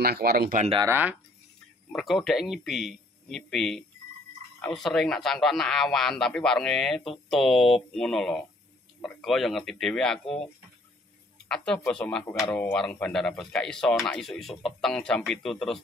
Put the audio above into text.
Ke warung bandara mergo dhek ngipi, ngipi. Aku sering nak cangkrukan nak awan, tapi warungnya tutup ngono lho. Mergo yang ngerti dhewe aku adoh, bos, omahku karo warung bandara, bos, gak iso nak isuk-isuk peteng jam 7 terus.